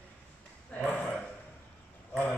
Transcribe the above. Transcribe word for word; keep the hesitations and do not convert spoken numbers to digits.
Ela faz. Olha.